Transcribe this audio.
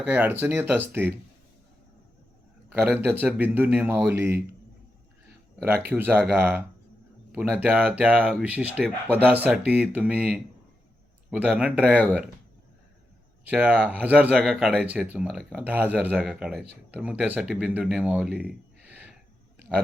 काही अडचणी येत असतील, कारण त्याचं बिंदू नियमावली, राखीव जागा, पुन्हा त्या त्या विशिष्ट पदासाठी तुम्ही उदाहरणार्थ ड्रायव्हरच्या 1000 जागा काढायच्या आहेत तुम्हाला किंवा 10,000 जागा काढायच्या आहेत, तर मग त्यासाठी बिंदू नियमावली.